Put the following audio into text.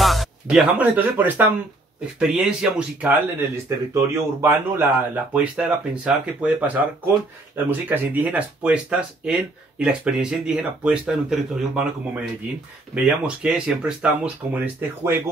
Viajamos entonces por esta experiencia musical en el territorio urbano. La apuesta era pensar qué puede pasar con las músicas indígenas puestas en, y la experiencia indígena puesta en un territorio urbano como Medellín. Veíamos que siempre estamos como en este juego.